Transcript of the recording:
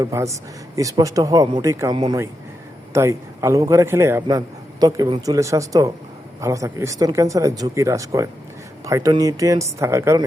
ভাঁজ স্পষ্ট হওয়া মোটেই কাম্য নয়। তাই আলুবোখারা খেলে আপনার ত্বক এবং চুলের স্বাস্থ্য ভালো থাকে। স্তন ক্যান্সারের ঝুঁকি হ্রাস করে। ফাইটোনিউট্রিয়েন্টস থাকার কারণে।